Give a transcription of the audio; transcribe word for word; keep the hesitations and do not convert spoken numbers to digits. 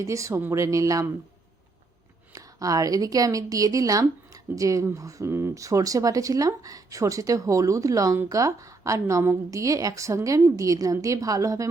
দিয়ে সমুড়ে নিলাম। আর এদিকে আমি দিয়ে দিলাম যে সর্ষে বাটেছিলাম, সর্ষেতে হলুদ, লঙ্কা আর নমক দিয়ে একসঙ্গে আমি দিয়ে দিলাম, দিয়ে ভালোভাবে।